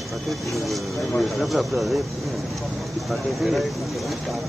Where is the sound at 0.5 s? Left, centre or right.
Centre.